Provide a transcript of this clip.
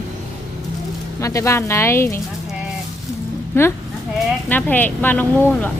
มาแต่บ้านไหนนี่ นาแพก ฮะ นาแพก นาแพกบ้านน้องมูนบ่